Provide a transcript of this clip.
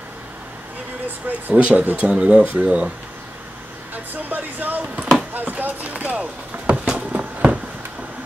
I wish I could turn it up for y'all. And somebody's own has got to go.